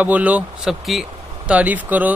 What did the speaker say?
बोलो, सबकी तारीफ करो।